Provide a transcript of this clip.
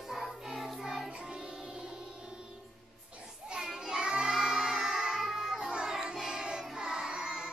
Fulfills our dreams. Stand up for America.